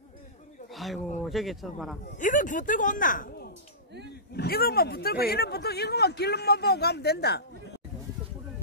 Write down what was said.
아이고, 저기 저 봐라. 이거 붙들고 온나? 이거만 붙들고, 이거 붙들고, 이거만 길로만 보고 가면 된다.